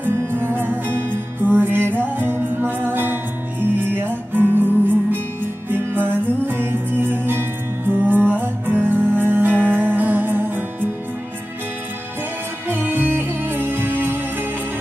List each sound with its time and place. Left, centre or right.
0.0 s music: right
12.6 s music: right